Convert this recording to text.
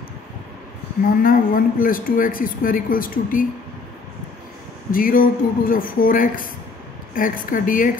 माना 1 plus 2x square equals to t, 0 2 2 जो 4x, x का dx।